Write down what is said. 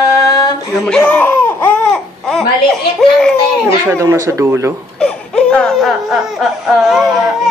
Maliit ang tenga. Hindi masyadong nasa dulo.